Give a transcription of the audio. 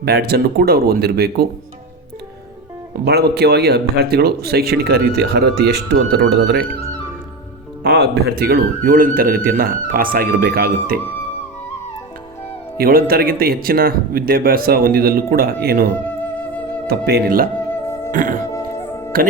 ಬ್ಯಾಡ್ಜನ್ನು ಕೂಡ ಅವರು ಹೊಂದಿರಬೇಕು. ಬಹಳ ಮುಖ್ಯವಾಗಿ ಅಭ್ಯರ್ಥಿಗಳು ಶೈಕ್ಷಣಿಕ ರೀತಿ ಅರ್ಹತೆ ಎಷ್ಟು ಅಂತ ನೋಡೋದಾದರೆ, ಆ ಅಭ್ಯರ್ಥಿಗಳು 7ನೇ ತರಗತಿಯನ್ನು ಪಾಸಾಗಿರಬೇಕಾಗುತ್ತೆ. 7ನೇ ತರಗತಿಗಿಂತ ಹೆಚ್ಚಿನ ವಿದ್ಯಾಭ್ಯಾಸ ಹೊಂದಿದಲ್ಲೂ ಕೂಡ ಏನು ತಪ್ಪೇನಿಲ್ಲ.